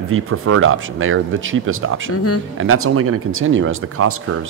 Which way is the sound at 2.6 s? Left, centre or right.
Right.